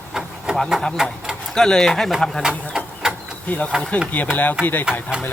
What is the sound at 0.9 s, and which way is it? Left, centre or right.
Speech, centre.